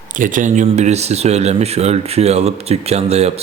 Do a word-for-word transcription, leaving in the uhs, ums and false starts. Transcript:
Geçen gün birisi söylemiş, ölçüyü alıp dükkanda yapsın.